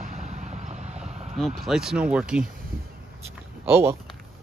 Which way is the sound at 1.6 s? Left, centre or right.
Centre.